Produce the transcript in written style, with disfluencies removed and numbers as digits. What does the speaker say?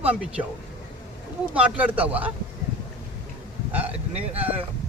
పంపించావు. నువ్వు మాట్లాడతావా?